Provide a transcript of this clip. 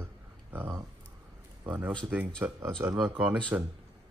Đó. Và network setting, ấn vào connection.